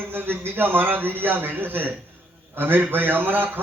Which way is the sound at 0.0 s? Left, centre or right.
Right.